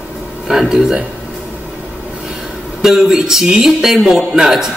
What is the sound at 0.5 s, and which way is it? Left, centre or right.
Speech, centre.